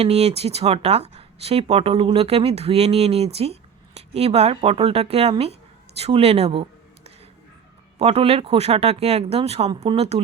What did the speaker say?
নিয়েছি 6টা, সেই পটলগুলোকে আমি ধুয়ে নিয়ে নিয়েছি। এবার পটলটাকে আমি ছুলে নেব। পটলের খোসাটাকে একদম সম্পূর্ণ তুলে।